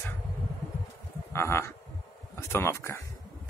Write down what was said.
Ага, остановка.